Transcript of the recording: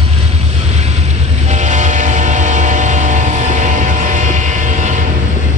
(no speech)